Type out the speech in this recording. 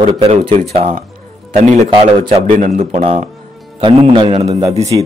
அவர் பேரை உச்சரிச்சான். தண்ணியில் காலை வச்சு அப்படியே நடந்து போனான். கண்ணு முன்னாடி நடந்த இந்த அதிசயத்தை.